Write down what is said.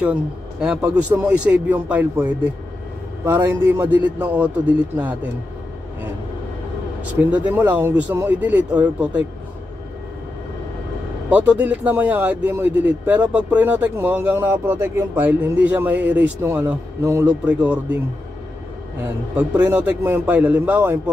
Ayan, pag gusto mo i-save yung file, pwede. Para hindi ma-delete ng auto-delete natin. Ayan. Pindutin mo lang kung gusto mo i-delete or protect. Auto-delete naman yan kahit di mo i-delete. Pero pag protect mo, hanggang naka-protect yung file, hindi siya may erase nung loop recording. Ayan. Pag protect mo yung file, halimbawa,